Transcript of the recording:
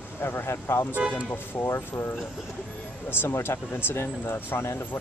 Ever had problems with him before for a similar type of incident in the front end of what